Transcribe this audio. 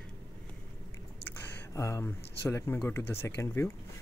So let me go to the second view.